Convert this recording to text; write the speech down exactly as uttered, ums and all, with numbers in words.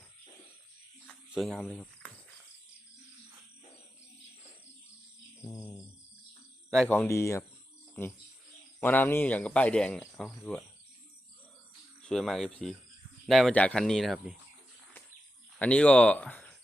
สวยงามเลยครับ อืม ได้ของดีครับ นี่ หม้อน้ำนี่อย่างกับป้ายแดงอะเอาดูอะ สวยมาก FC ได้มาจากคันนี้นะครับนี่ อันนี้ก็